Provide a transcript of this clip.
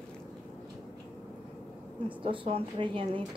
Estos son rellenitos.